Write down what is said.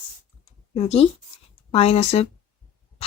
여기 마이너스.